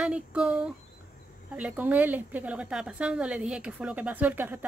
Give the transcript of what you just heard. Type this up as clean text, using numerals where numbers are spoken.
Mecánico, hablé con él, le expliqué lo que estaba pasando, le dije qué fue lo que pasó, el carro estaba